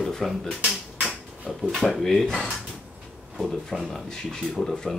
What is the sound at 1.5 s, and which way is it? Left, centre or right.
Speech, centre.